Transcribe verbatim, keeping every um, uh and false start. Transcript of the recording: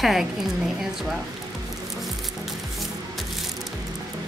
Tag in there as well.